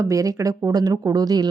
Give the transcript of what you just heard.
ಬೇರೆ ಕಡೆ ಕೂಡಂದ್ರೂ ಕೊಡೋದೇ ಇಲ್ಲ.